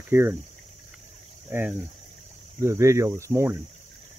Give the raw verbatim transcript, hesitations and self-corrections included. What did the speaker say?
Here and, and do a video this morning.